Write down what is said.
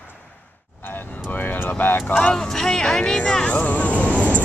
And we're back on Oh, hey, I need that.